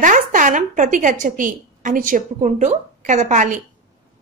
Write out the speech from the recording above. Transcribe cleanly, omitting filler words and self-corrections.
యథాస్థానం ప్రతిగచ్చతి అని చెప్పుకుంటూ కదపాలి.